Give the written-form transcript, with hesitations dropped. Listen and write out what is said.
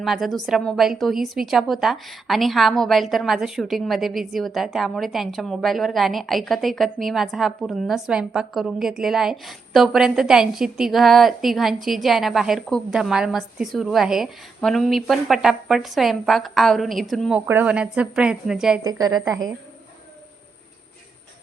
माझा दुसरा मोबाईल तोही स्विच ऑफ होता आणि हा मोबाईल तर माझा शूटिंगमध्ये बिझी होता, त्यामुळे त्यांच्या मोबाईलवर गाणे ऐकत ऐकत मी माझा हा पूर्ण स्वयंपाक करून घेतलेला आहे. तोपर्यंत त्यांची तिघांची जी आहे ना बाहेर खूप धमाल मस्ती सुरू आहे, म्हणून मी पण पटापट स्वयंपाक आवरून इथून मोकळं होण्याचा प्रयत्न जे आहे ते करत आहे.